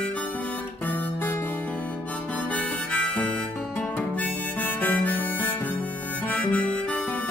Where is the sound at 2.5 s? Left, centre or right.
Centre.